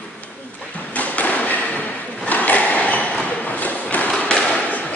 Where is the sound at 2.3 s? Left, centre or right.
Left.